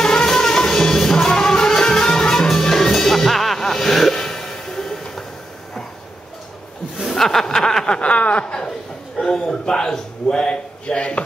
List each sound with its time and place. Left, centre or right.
0.0 s music: centre
4.1 s a sound: centre
7.2 s snicker: centre
8.0 s snicker: left
9.2 s a man's voice: centre